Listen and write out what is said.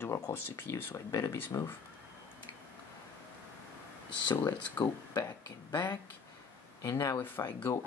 Dual core CPU, so it better be smooth. So let's go back and back. And now if I go